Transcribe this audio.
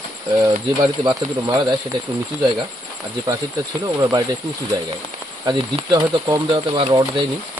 যে বাড়িতে বাচ্চা দুটো মারা যায় সেটা একটু নিচু জায়গা, আর যে প্রাচীরটা ছিল ওনার বাড়িটা একটু উঁচু জায়গায়। কাজে ডিপটা হয়তো কম দেওয়াতে বা রড দেয়নি।